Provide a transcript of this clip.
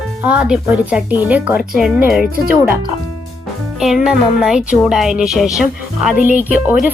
ആദ്യം ഒരു ചട്ടിയിൽ കുറച്ച് എണ്ണ ഒഴിച്ച് ചൂടാക്കാം. എണ്ണ നന്നായി ചൂടായതിനു ശേഷം അതിലേക്ക് ഒരു